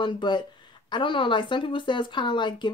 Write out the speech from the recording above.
But I don't know, like some people say it's kind of like giving